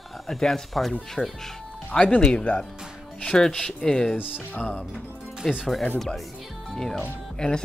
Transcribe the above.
A dance party church. I believe that church is for everybody, you know, and it's